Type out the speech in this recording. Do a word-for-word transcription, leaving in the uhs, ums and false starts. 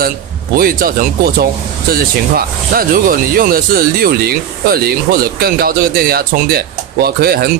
不会造成过充这些情况。那如果你用的是六零、二零或者更高这个电压充电，我可以很。